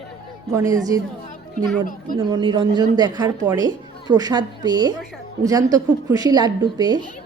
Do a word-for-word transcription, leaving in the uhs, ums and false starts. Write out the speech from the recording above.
গণেশজির নিরঞ্জন দেখার পরে প্রসাদ পেয়ে উজান তো খুব খুশি লাড্ডু পেয়ে।